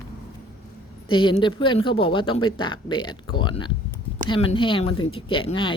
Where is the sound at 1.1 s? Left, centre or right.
Centre.